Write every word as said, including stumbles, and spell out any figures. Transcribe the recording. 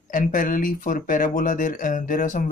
And parallelly for parabola there, uh, there are some